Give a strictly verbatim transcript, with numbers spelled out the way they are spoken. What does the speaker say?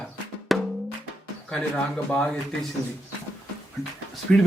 కానీ రాంగ బాగా ఎత్తేసింది. స్పీడ్.